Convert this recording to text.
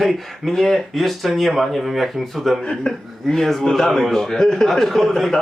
Mnie jeszcze nie ma, nie wiem, jakim cudem nie złożyło Dodamy go. Się. Aczkolwiek.